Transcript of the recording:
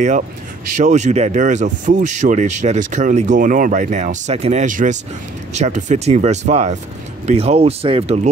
Up shows you that there is a food shortage that is currently going on right now. Second Esdras chapter 15 verse 5. Behold, saith the